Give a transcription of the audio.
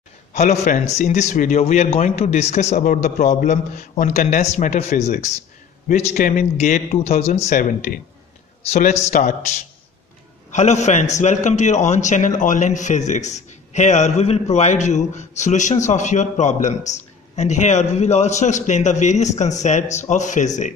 Hello friends, in this video we are going to discuss about the problem on condensed matter physics which came in GATE 2017. So let's start. Hello friends, welcome to your own channel Online Physics. Here we will provide you solutions of your problems, and here we will also explain the various concepts of physics.